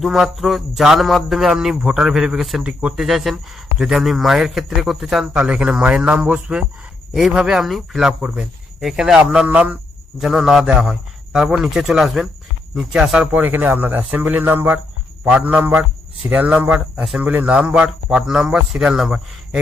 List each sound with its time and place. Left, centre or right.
0.0 s speech: centre